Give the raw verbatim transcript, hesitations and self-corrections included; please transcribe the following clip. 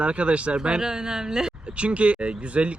Arkadaşlar ben Para önemli. Çünkü e, güzellik.